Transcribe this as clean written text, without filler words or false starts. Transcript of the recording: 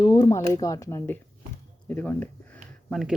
Pure malai cotton అండి. ఇదిగోండి మనకి.